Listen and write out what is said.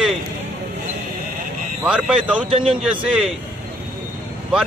వారిపై దౌర్జన్యం చేసి వారిని.